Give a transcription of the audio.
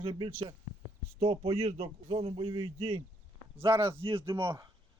Вже більше 100 поїздок в зону бойових дій. Зараз їздимо.